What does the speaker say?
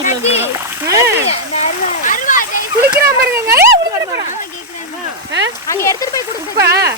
குளிக்கிறான் பாருங்க. ஏய், குளிக்கிற போறான். ஆ? அங்க எடுத்துட்டு போய் உப்பா?